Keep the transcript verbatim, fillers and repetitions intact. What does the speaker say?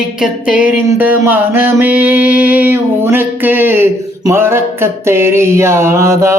தெரிந்த மனமே உனக்கு மறக்கத் தெரியாதா?